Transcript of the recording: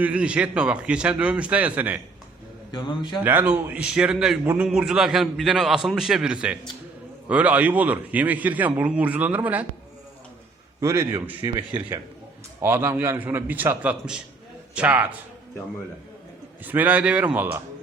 Yüzünü şey etme bak. Geçen dövmüşler ya seni. Dövmemiş ya. Lan o iş yerinde burnun kurcularken bir tane asılmış ya birisi. Öyle ayıp olur. Yemek yerken burun kurculanır mı lan? Öyle diyormuş yemek yerken. Adam gelmiş ona bir çatlatmış. Çat. Yapma öyle. İsmail Ağa'ya deverim valla.